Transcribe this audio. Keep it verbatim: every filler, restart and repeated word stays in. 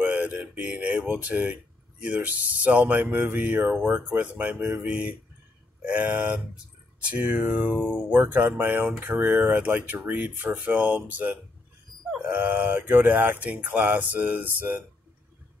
And being able to either sell my movie or work with my movie and to work on my own career. I'd like to read for films and uh, go to acting classes and.